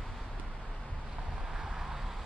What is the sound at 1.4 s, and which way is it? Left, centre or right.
Vehicle, centre.